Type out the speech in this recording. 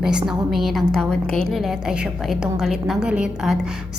Imbes na humingi ng tawad kay Lilet ay siya pa itong galit na galit at